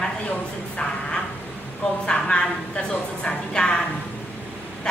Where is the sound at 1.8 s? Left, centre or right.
Centre.